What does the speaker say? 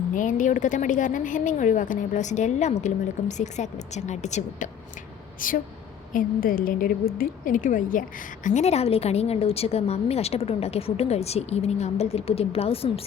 പിന്നെ എന്റെ ഒടുക്കത്തെ മടി കാരണം ഹെമ്മിങ് ഒഴിവാക്കാനായി ബ്ലൗസിന്റെ എല്ലാ മുക്കിലും മുലക്കും സിക്സ് ആക്ക് വെച്ചങ്ങ് അടിച്ചു വിട്ടു. ഷോ, എന്തല്ലേ എന്റെ ഒരു ബുദ്ധി, എനിക്ക് വയ്യ. അങ്ങനെ രാവിലെ കണിയും കണ്ട് ഉച്ചക്ക് മമ്മി കഷ്ടപ്പെട്ടുണ്ടാക്കിയ ഫുഡും കഴിച്ച് ഈവനിങ് അമ്പലത്തിൽ പുതിയ ബ്ലൗസും.